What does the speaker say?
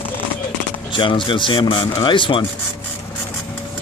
John's got a salmon on. A nice one.